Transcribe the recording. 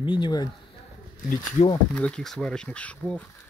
Алюминиевое литье, никаких сварочных швов.